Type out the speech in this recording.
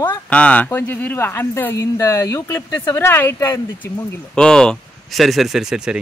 கொஞ்சம் விரிவா அந்த இந்த யூக்கலிப்டஸை விட ஹைட்டா இருந்துச்சு மூங்கில். ஓ சரி சரி சரி சரி சரி.